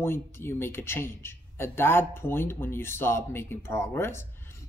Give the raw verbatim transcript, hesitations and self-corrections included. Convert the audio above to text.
You make a change. At that point, when you stop making progress.